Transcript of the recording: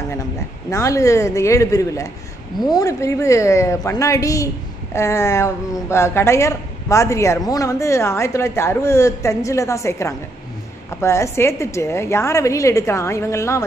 நம்மளை. 4 இந்த 7 பிரிவில் 3 பிரிவு பண்ணாடி, கடையர், வாதிரியார் 3 வந்து 1965 தான் சேர்க்குறாங்க. அப்போ சேர்த்துட்டு யாரை வெளியில் எடுக்கிறான், இவங்கெல்லாம்.